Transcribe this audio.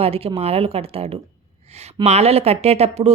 వారికి మాలలు కడతాడు. మాలలు కట్టేటప్పుడు.